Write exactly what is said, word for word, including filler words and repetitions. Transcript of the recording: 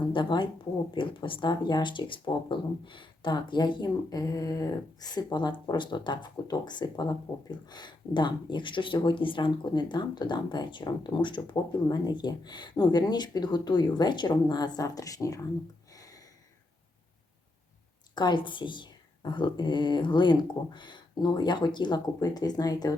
Давай попіл, постав ящик з попелом. Так, я їм е, сипала просто так в куток, сипала попіл. Дам. Якщо сьогодні зранку не дам, то дам вечором, тому що попіл в мене є. Ну, вірніш, підготую вечором на завтрашній ранок. Кальцій, глинку. Ну, я хотіла купити, знаєте,